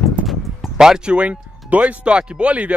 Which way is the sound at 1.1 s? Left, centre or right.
Right.